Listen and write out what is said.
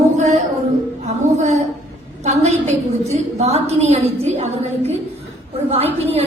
ஒரு அமோக பங்களிப்பை கொடுத்து வாக்கினை அளித்து அவர்களுக்கு ஒரு வாய்ப்பினை.